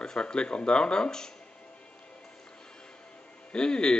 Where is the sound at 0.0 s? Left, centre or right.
Centre.